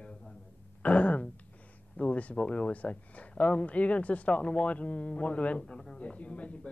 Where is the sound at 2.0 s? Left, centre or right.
Left.